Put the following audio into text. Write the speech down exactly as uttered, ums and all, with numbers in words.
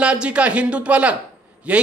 जी का हिंदुत्व अलग। यही।